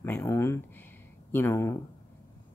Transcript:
My own, you know,